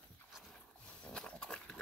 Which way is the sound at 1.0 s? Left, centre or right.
Centre.